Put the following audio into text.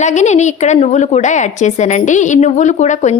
అలాగే నేను ఇక్కడ నువ్వులు కూడా యాడ్ చేశానండి. ఈ నువ్వులు కూడా కొంచెం